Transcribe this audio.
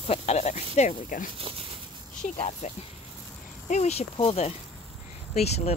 Foot out of there. There we go. She got it. Maybe we should pull the leash a little.